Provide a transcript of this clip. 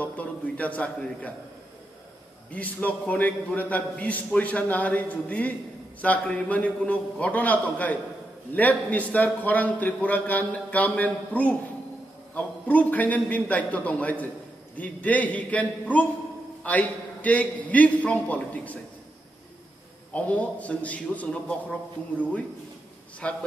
Doptor duita chakri rikha. 20 lokho onek dure ta 20 poisa nahari jodi chakri rimani kuno ghotona tongkhai, let Mister Khorang Tripura come and prove. Abo prove khainani bini daitto tongo hai se. The day he can prove, I take leave from politics hai se. Omo chwng sio, chwngno bokhorok tung rwui sak.